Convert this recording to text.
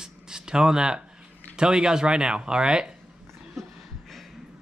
Just telling you guys right now, all right?